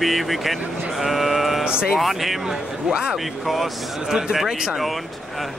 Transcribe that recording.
We can Save. Warn him. Wow. Put the Because then he brakes on. Don't.